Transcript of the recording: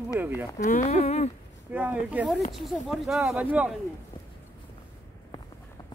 뭐야 그냥. 그냥 이렇게. 머리 주소, 머리 주소. 자, 마지막.